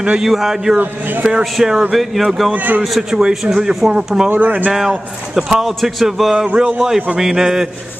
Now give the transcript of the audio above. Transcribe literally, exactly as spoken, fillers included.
I know you had your fair share of it, you know, going through situations with your former promoter, and now the politics of uh, real life. I mean, uh,